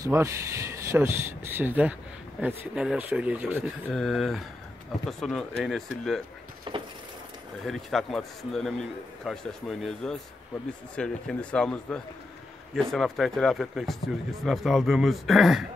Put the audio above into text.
Var. Söz sizde. Evet, neler söyleyeceksiniz? Evet, hafta sonu Eynesil'le her iki takım açısından önemli bir karşılaşma oynayacağız. Ama biz içeride kendi sahamızda geçen haftayı telafi etmek istiyoruz. Geçen hafta aldığımız